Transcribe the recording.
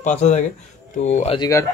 পাশে থাকে। তো আজকে আর।